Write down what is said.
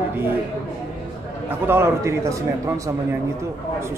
Jadi aku tahu lah rutinitas sinetron sama nyanyi itu.